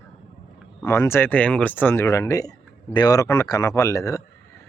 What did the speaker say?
మంచు అయితే ఏం కురుస్తుంది చూడండి, దేవరకొండ కనపడలేదు.